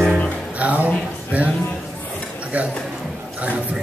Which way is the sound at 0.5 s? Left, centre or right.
Right.